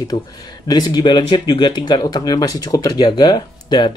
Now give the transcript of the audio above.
Gitu. Dari segi balance sheet juga tingkat utangnya masih cukup terjaga dan